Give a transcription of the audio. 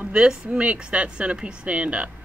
This makes that centerpiece stand up.